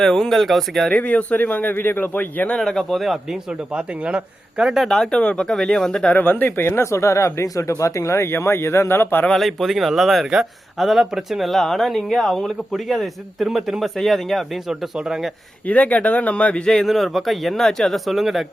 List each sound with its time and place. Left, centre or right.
0.0 s speech: centre
0.9 s speech: left
2.6 s speech: centre
3.7 s speech: right
5.1 s speech: left
6.1 s speech: left
6.7 s speech: left
9.3 s speech: centre
15.6 s speech: left
16.6 s speech: centre